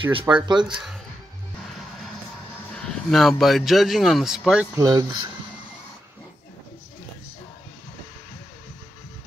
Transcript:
Your spark plugs. Now, by judging on the spark plugs,